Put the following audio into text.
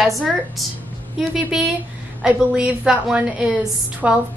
Desert UVB. I believe that one is 12.